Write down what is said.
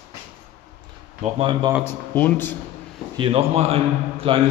Nochmal ein Bad und hier nochmal ein kleines.